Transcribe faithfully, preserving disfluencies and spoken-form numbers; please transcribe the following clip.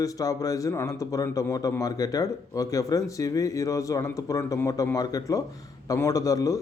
Top price in Anantapuram tomato market yard. Okay friends, ఇవి ఈరోజు Anantapuram tomato మార్కెట్లో tomato ధరలు.